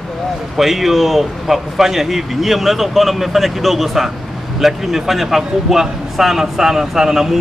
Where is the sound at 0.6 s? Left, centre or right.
Centre.